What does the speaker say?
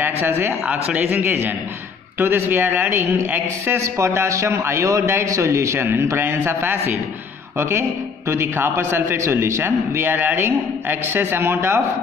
Acts as a oxidizing agent. To this we are adding excess potassium iodide solution in presence of acid. Okay, to the copper sulfate solution we are adding excess amount of